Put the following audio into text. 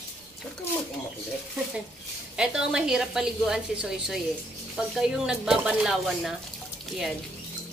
Huwag kang mag-umakulit. Ito ang mahirap paliguan si Soy Soy eh. Pag kayong nagbabanlawan na, yan.